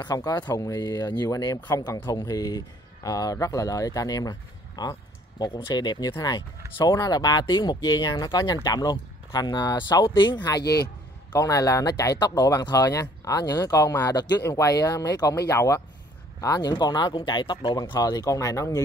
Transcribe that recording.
Không có thùng thì nhiều anh em không cần thùng thì rất là lợi cho anh em rồi. Đó, một con xe đẹp như thế này, số nó là 3 tiếng 1 giây nha, nó có nhanh chậm luôn, thành 6 tiếng 2 giây. Con này là nó chạy tốc độ bằng thờ nha. Đó, những cái con mà đợt trước em quay á, mấy con máy dầu á, đó, những con nó cũng chạy tốc độ bằng thờ, thì con này nó như.